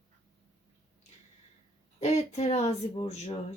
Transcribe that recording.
Evet Terazi burcu.